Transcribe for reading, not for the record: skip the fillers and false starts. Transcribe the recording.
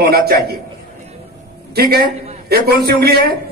होना चाहिए। ठीक है, ये कौन सी उंगली है?